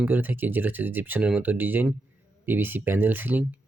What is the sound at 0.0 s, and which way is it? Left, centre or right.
Speech, right.